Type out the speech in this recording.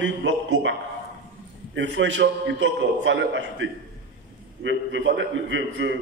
Not go back. In French, we talk valeur ajoutée. The